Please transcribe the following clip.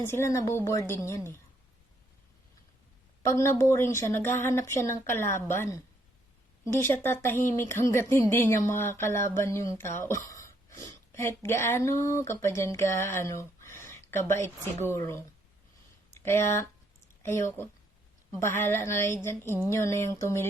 Sila nabobore din yan eh. Pag naboring siya, naghahanap siya ng kalaban. Hindi siya tatahimik hanggat hindi niya makakalaban yung tao. Kahit gaano ka pa dyan ka, ano, kabait siguro. Kaya, ayoko. Bahala na kayo dyan. Inyo na yung tumili.